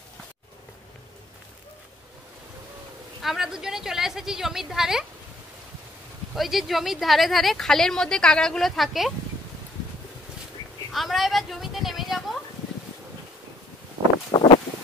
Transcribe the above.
আমরা দুজনে চলে এসেছি জমির ধারে। ওই যে জমির ধারে ধারে খালের মধ্যে কাঁকড়াগুলো থাকে। আমরা এবার জমিতে নেমে যাব।